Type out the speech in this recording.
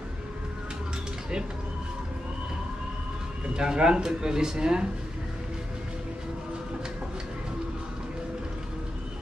Sip. Kencangkan quick release-nya.